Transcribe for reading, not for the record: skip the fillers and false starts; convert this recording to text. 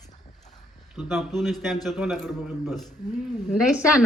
तू नुसते आमच्या तोंडाकडे बघत बस. लय शान.